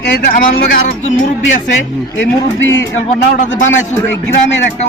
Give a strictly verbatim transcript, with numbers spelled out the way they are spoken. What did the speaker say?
এই যে আমার লগে আর একজন মুরব্বী আছে, এই মুরব্বী অল্প নাওটা যে বানাইছো, এই গ্রামের একটা।